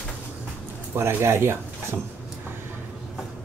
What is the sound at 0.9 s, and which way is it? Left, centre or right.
Speech, right.